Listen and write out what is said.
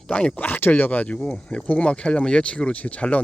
땅이 꽉 절려가지고 고구마 캐려면 예측으로 잘 나온.